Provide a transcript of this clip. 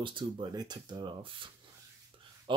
Too, but they took that off.